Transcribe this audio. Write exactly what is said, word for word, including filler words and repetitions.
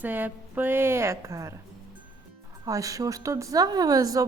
Це пекар. А що ж тут зайве?